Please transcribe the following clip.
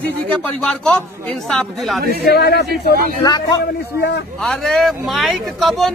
जी के परिवार को इंसाफ दिला दे। लाखों अरे माइक कबो।